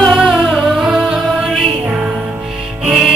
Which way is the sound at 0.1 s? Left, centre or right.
Centre.